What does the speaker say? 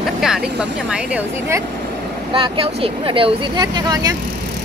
Tất cả đinh bấm nhà máy đều zin hết. Và keo chỉ cũng là đều zin hết nha các bác nhé.